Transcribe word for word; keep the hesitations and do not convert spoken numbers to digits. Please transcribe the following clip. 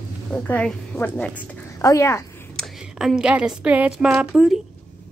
Okay, what next? Oh yeah, I'm gotta scratch my booty.